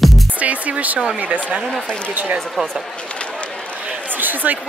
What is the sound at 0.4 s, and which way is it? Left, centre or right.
Speech, right.